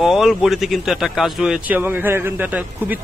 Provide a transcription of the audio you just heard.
all বডিতে কিন্তু একটা কাজ রয়েছে এবং এখানে কিন্তু একটা খুবই